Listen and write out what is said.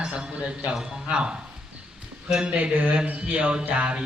สัมพุทธเจ้าของเฮา เพิ่นได้เดินเที่ยวจาริ